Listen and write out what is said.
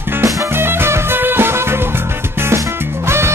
(no speech)